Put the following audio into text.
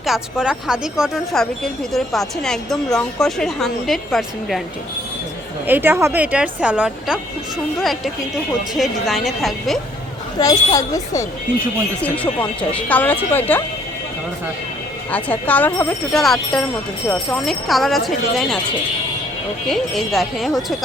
কাজ করা খাদি কটন ফ্যাব্রিকের ভিতরে পাচ্ছেন, একদম রংকসের 100% গ্যারান্টি। এইটা হবে এটার স্যালোয়ারটা, খুব সুন্দর একটা কিন্তু হচ্ছে ডিজাইনে থাকবে। প্রাইস থাকবে সেম। 350। 350। কালার আছে কয়টা? কালার আছে আটটা। আচ্ছা, কালার হবে টোটাল 8টার মতো ভিউয়ার্স। অনেক কালার আছে, ডিজাইন আছে। ওকে, এই দেখেন, এ হচ্ছে।